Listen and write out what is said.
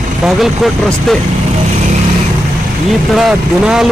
ಬಾಗಲಕೋಟ್ ರಸ್ತೆ ಈ ಥರ ದಿನಾಲು.